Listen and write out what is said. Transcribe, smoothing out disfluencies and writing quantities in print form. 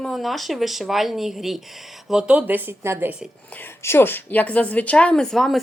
У нашій вишивальній грі Лото 10 на 10. Що ж, як зазвичай, ми з вами